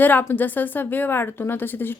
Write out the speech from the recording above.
जर आपण जसं जसं वेळ वाढतो ना, तशी तशी.